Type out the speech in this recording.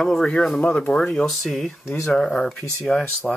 Come over here on the motherboard, you'll see these are our PCI slots.